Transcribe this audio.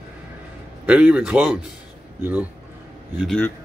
And even clones, you know. You do.